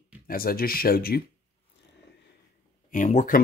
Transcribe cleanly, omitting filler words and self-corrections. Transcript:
as I just showed you. And we're coming